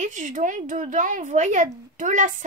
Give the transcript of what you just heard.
Donc dedans, on voit il y a de la